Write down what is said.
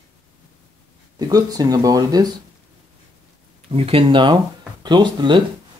The good thing about it is you can now close the lid.